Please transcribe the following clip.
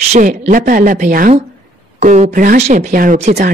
၈လက်ပတ်လက်ဖျား၊9ဗရာရှင်ဖျားတို့ဖြစ်ကြ